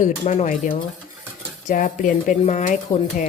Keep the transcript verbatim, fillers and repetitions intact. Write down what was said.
อืดมาหน่อยเดี๋ยว จะเปลี่ยนเป็นไม้คนแทน